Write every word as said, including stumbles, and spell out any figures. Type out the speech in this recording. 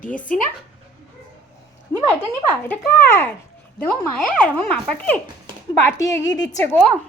এসছি না? নিবা এটা, নিবা? এটা কার? এটা আমার মায়ের। আমার মা পাখি বাটি এগিয়ে দিচ্ছে গো।